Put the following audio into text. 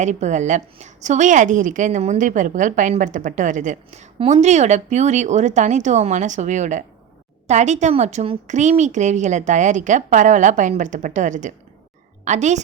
தயாரிப்புகளில் சுவையை அதிகரிக்க இந்த முந்திரி பருப்புகள் பயன்படுத்தப்பட்டு வருது. முந்திரியோட பியூரி ஒரு தனித்துவமான சுவையோட தடித்த மற்றும் கிரீமி கிரேவிகளை தயாரிக்க பரவலாக பயன்படுத்தப்பட்டு வருது. அதே.